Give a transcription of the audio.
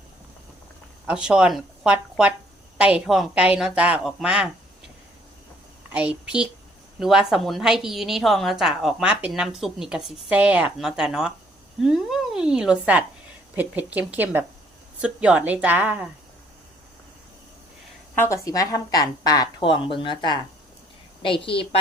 เอาช้อนควัดควัดใต้ท้องไก่เนาะจ้า ออกมา ไอ้พริก หรือว่าสมุนไพรที่อยู่ในท้องเนาะจ้า ออกมาเป็นน้ำซุปนี่ก็สิแซ่บเนาะจ้าเนาะ รสชาติเผ็ดๆ เค็มๆ แบบสุดยอดเลยจ้า เฮาก็สิมาทำการปาดท้องเบิ่งเนาะจ้า ได้ที่ไป